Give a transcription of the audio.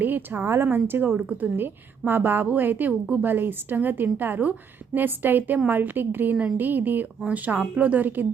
చాలా మంచిగా ఉడుకుతుంది. మా బాబు అయితే ఉగ్గు భలే ఇష్టంగా తింటారు. నెక్స్ట్ అయితే మల్టీ గ్రీన్ అండి. ఇది షాప్లో దొరికిద్ది.